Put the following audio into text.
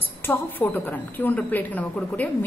Top photo current, கியூன்ற பிளேட்டுக்கு நம்ம கொடுக்கக்கூடிய.